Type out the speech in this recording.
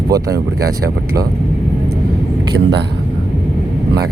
పోతాం ఇప్పుడు కాసేపట్లో. కింద.